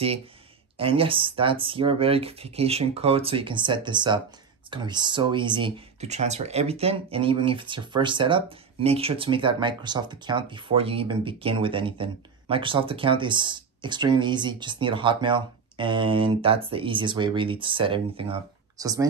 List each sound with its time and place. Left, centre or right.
0.7 s speech: centre